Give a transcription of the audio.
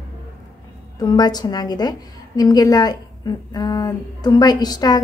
ತುಂಬ ಚೆನ್ನಾಗಿದೆ. ನಿಮಗೆಲ್ಲ ತುಂಬ ಇಷ್ಟ.